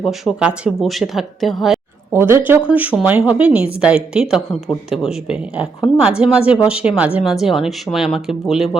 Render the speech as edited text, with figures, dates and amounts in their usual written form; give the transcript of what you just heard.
বসো, কাছে বসে থাকতে হয়। ওদের যখন সময় হবে নিজ দায়িত্বেই তখন পড়তে বসবে। এখন মাঝে মাঝে বসে, মাঝে মাঝে অনেক সময় আমাকে বলে।